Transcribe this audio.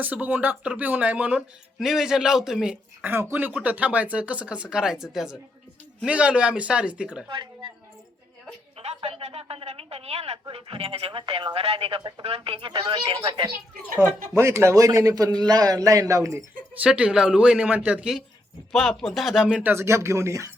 असं बघून डॉक्टर बिहून आहे म्हणून नियोजन लावतो मी. कुणी कुठं थांबायचं, कसं कसं करायचं त्याचं. निघालोय आम्ही सारीच तिकडं. 10-15, 10-15 मिनिटांनी या ना थोडी थोडी, म्हणजे होतंय मग. राधिका पाशी दोन तीन, इथं दोन तीन होत्यात. हो, बघितलं, वहिनीने पण लाईन लावली, सेटिंग लावली. वहिनी म्हणतात की 10-10 मिनिटाचं गॅप घेऊन या.